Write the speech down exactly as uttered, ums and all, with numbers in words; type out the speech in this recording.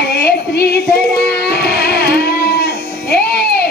Shridhara. A.